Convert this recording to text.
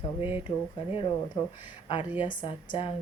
bhikkhave dukkhanirodho ariyasaccaṃ: